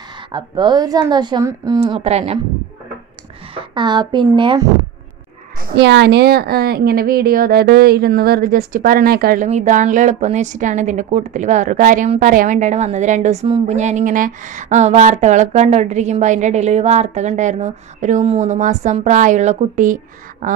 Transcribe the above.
അപ്പോൾ ഒരു സന്തോഷം, അത്ര തന്നെ. പിന്നെ ഞാൻ ഇങ്ങനെ വീഡിയോ, അതായത് ഇരുന്ന് വെറുതെ ജസ്റ്റ് പറയണേക്കാളും ഇതാണല്ലോ എളുപ്പമെന്ന് വെച്ചിട്ടാണ് ഇതിന്റെ കൂട്ടത്തിൽ വേറൊരു കാര്യം പറയാൻ വേണ്ടിയാണ് വന്നത്. 2 ദിവസം മുമ്പ് ഞാനിങ്ങനെ വാർത്തകളൊക്കെ കണ്ടുകൊണ്ടിരിക്കുമ്പോൾ അതിന്റെ ഇടയിൽ ഒരു വാർത്ത കണ്ടായിരുന്നു. ഒരു 3 മാസം പ്രായമുള്ള കുട്ടി.